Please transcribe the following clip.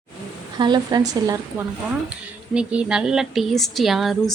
Hello friends, எல்லாருக்கும் வணக்கம். இன்றைக்கி நல்ல டேஸ்டியாக.